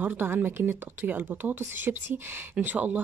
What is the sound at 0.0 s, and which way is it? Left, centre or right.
Speech, right.